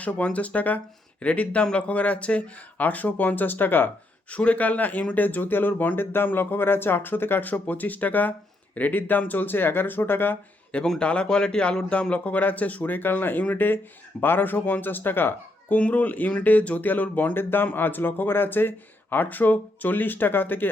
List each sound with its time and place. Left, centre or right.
0.0 s speech: centre
10.8 s a man's voice: centre; by 20.7 s left